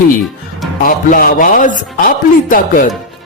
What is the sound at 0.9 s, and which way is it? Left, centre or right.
Speech, left.